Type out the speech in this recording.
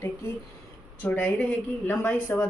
की चौड़ाई रहेगी, लंबाई 2.25।